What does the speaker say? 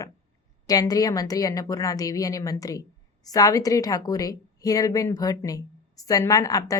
કેન્દ્રીય મંત્રી અન્નપૂર્ણા દેવી અને મંત્રી સાવિત્રી ઠાકુરે હિરલબેન ભટ્ટને સન્માન આપતા.